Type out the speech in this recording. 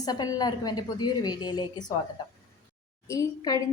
അപ്പോൾ എല്ലാവർക്കും എന്റെ പുതിയൊരു വീഡിയോയിലേക്ക് സ്വാഗതം. ഈ കഴിഞ്ഞ